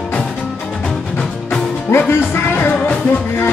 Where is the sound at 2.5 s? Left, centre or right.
Left.